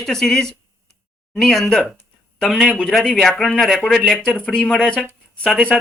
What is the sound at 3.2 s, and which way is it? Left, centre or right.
Speech, centre.